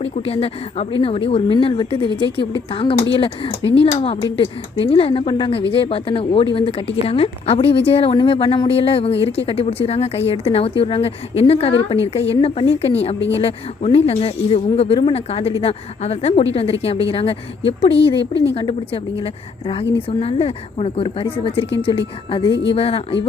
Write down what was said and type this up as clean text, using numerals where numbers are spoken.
எப்படி கூட்டியாந்த அப்படின்னு அப்படியே ஒரு மின்னல் வெட்டுது விஜய்க்கு. இப்படி தாங்க முடியலை. வெண்ணிலாவா அப்படின்ட்டு வெண்ணிலா என்ன பண்ணுறாங்க, விஜயை பார்த்தோன்னே ஓடி வந்து கட்டிக்கிறாங்க. அப்படியே விஜயால் ஒன்றுமே பண்ண முடியல. இவங்க இறுக்கி கட்டி பிடிச்சிக்கிறாங்க. கையை எடுத்து நவுத்தி விடுறாங்க. என்ன காவேரி பண்ணியிருக்க, என்ன பண்ணியிருக்க நீ அப்படிங்கல. ஒன்றும் இல்லைங்க, இது உங்கள் விரும்பின காதலி தான், அவள் தான் கூட்டிகிட்டு வந்திருக்கேன் அப்படிங்கிறாங்க. எப்படி இதை எப்படி நீ கண்டுபிடிச்ச அப்படிங்கல. ராகினி சொன்னால உனக்கு ஒரு பரிசு வச்சிருக்கேன்னு சொல்லி, அது இவ தான். இவ.